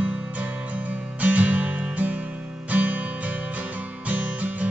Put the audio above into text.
(no speech)